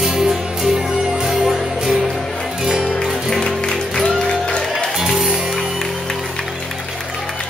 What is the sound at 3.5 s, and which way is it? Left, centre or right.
Music, left.